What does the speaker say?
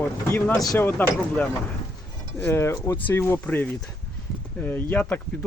От. І в нас ще одна проблема. Оцей його привід. Я так підозрюю.